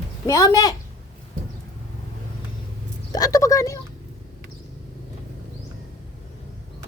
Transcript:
Me, me. Ato pa gani oh.